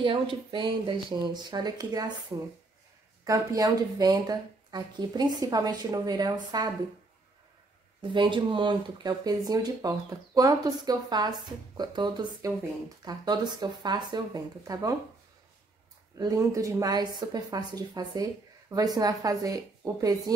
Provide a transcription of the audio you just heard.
Campeão de venda, gente. Olha que gracinha. Campeão de venda aqui, principalmente no verão, sabe? Vende muito, porque é o pezinho de porta. Quantos que eu faço, todos eu vendo, tá? Todos que eu faço, eu vendo, tá bom? Lindo demais, super fácil de fazer. Vou ensinar a fazer o pezinho.